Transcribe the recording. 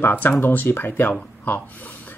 把脏东西排掉了，好。